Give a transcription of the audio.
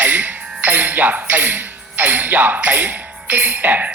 தை தையா தை தையா தை கிட்ட.